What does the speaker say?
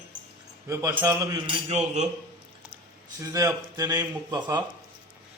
Ve başarılı bir video oldu. Siz de yapıp deneyin mutlaka.